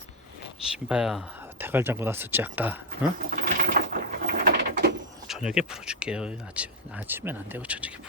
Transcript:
심바야, 대갈장구 났었지 아까. 응? 저녁에 풀어줄게요. 아침엔 안 되고 저녁에.